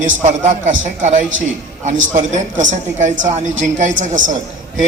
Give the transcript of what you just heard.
स्पर्धा कसे करायची आणि स्पर्धेत कसं टिकायचं आणि जिंकायचं कसं हे.